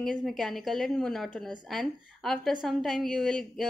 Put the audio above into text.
Is mechanical and monotonous, and after some time you will